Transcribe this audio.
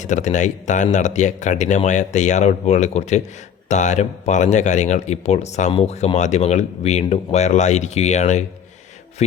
ചിത്രത്തിനായി താൻ നടത്തിയ കഠിനമായ തയ്യാറെടുപ്പുകളെക്കുറിച്ച് താരം പറഞ്ഞ കാര്യങ്ങൾ ഇപ്പോൾ സാമൂഹിക മാധ്യമങ്ങളിൽ വീണ്ടും വൈറലായിരിക്കുകയാണ്.